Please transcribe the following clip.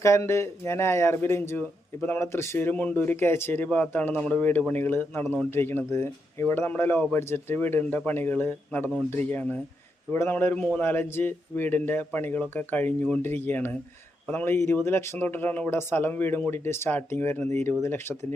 നമസ്കാരമുണ്ട്. ഞാൻ IRB Ranju. ഇപ്പോൾ നമ്മുടെ തൃശ്ശൂർ മുണ്ടൂർ കേച്ചേരി ഭാഗത്താണ് നമ്മുടെ വീട് പണികൾ നടന്നുകൊണ്ടിരിക്കുന്നത്. ഇവിടെ നമ്മുടെ ലോ ബഡ്ജറ്റ് വീടിന്റെ പണികൾ നടന്നുകൊണ്ടിരിക്കുകയാണ്. ഇവിടെ നമ്മുടെ ഒരു 3-4 വീടിന്റെ പണികളൊക്കെ കഴിഞ്ഞുകൊണ്ടിരിക്കുകയാണ്. അപ്പോൾ നമ്മൾ 20 ലക്ഷം തൊട്ടിട്ടാണ് ഇവിടെ സ്ഥലം വീടും കൂടിയിട്ട് സ്റ്റാർട്ടിങ് വരുന്നത്. 20 ലക്ഷത്തിന്റെ.